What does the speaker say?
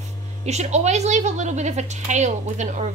You should always leave a little bit of a tail with an